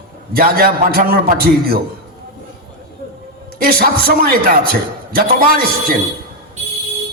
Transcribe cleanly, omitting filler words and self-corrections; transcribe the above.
যা যা পাঠানোর পাঠিয়ে দিও। এ সব সময় এটা আছে, যতবার এসছেন।